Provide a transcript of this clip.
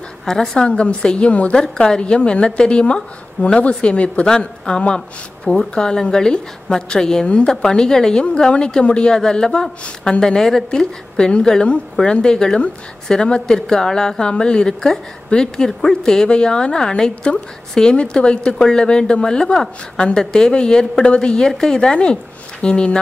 அரசாங்கம் செய்யும் முதற் காரியம் என்ன தெரியுமா? உணவு சேமிப்பு தான். ஆமாம், போர்க்காலங்களில் மற்ற எந்த பணிகளையும் கவனிக்க முடியாது அல்லவா? அந்த நேரத்தில் பெண்களும் குழந்தைகளும் சிரமத்திற்கு ஆளாகாமல் இருக்க வீட்டிற்குள் தேவையான அனைத்தும் சேமித்து வைத்து கொள்ள வேண்டும் அல்லவா? அந்த தேவை ஏற்படுவது இயற்கைதானே. இனி.